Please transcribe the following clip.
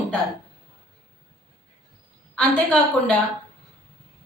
ఉంటారు. అంతేకాకుండా.